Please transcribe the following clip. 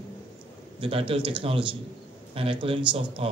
They battle technology and accolades of power.